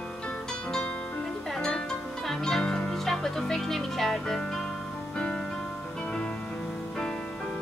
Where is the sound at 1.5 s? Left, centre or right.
Centre.